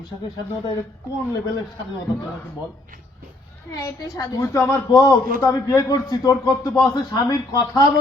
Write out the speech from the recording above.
পোশাকের স্বাধীনতা এটা কোন লেভেলের স্বাধীনতা তুই আমাকে বল। হ্যাঁ, এটাই স্বাধীনতা। তুই তো আমার বউ, তোর তো আমি বিয়ে করছি, তোর কর্তব্য আছে স্বামীর কথা।